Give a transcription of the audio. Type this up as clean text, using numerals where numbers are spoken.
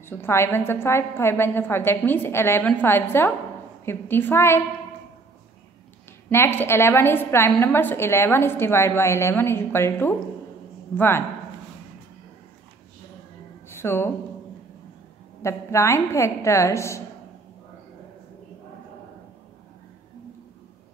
So 5 1 is 5, 5 1 is 5, that means 11 5 is 55. Next 11 is prime number, so 11 is divided by 11 is equal to 1. So the prime factors